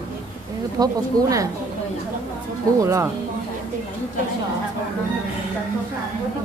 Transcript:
Phốp có cú nè. Cú lò.